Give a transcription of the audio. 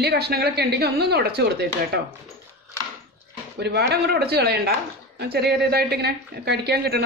വലിയ കഷ്ണങ്ങളൊക്കെ ഉണ്ടെങ്കിൽ ഒന്നൊന്ന് ഉടച്ചു കൊടുത്തേക്ക് കേട്ടോ. ഒരുപാട് അങ്ങോട്ട് ഉടച്ച് കളയണ്ട, ചെറിയ ചെറിയതായിട്ട് ഇങ്ങനെ കടിക്കാൻ കിട്ടണ.